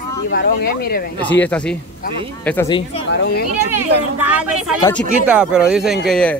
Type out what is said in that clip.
Y varón, mire, ven. Sí, esta sí. ¿Sí? Esta sí. Varón, Está chiquita, pero dicen que...